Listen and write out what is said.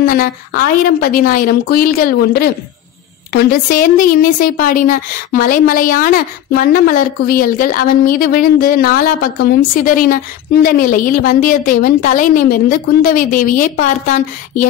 ஆயிரம் பதினாயிரம் குயில்கள் ஒன்று ஒன்று சேர்ந்து இன்னிசை பாடின. மலைமலையான வண்ண மலர் குவியல்கள் அவன் மீது விழுந்து நாலா பக்கமும் சிதறின. இந்த நிலையில் வந்தியத்தேவன் தலை நிமிர்ந்து குந்தவை தேவியை பார்த்தான்.